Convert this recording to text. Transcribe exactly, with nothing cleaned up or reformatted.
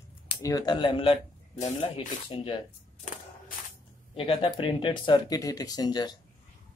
ये होता है lamella lamella heat exchanger. एक आता है printed circuit heat exchanger.